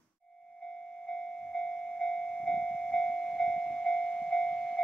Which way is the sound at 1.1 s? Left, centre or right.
Centre.